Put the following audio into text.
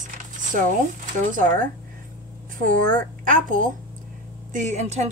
So those are for Apple, the